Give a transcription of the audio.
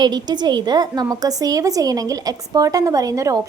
Edit ചെയ്ത് നമുക്ക് save ചെയ്യണമെങ്കിൽ എക്സ്പോർട്ട് എന്ന് പറയുന്ന ഒരു ഓപ്ഷൻ.